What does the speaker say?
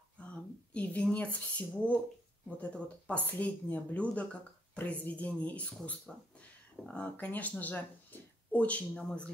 И венец всего, вот это вот последнее блюдо как произведение искусства. Конечно же, очень, на мой взгляд,